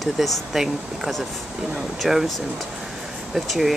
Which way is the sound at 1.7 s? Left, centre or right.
Centre.